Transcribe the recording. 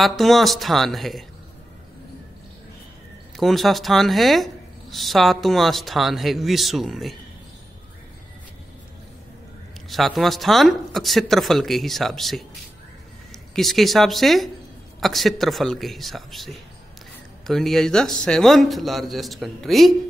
सातवां स्थान है। कौन सा स्थान है? सातवां स्थान है विश्व में। सातवां स्थान क्षेत्रफल के हिसाब से। किसके हिसाब से? क्षेत्रफल के हिसाब से। तो India is the seventh largest country।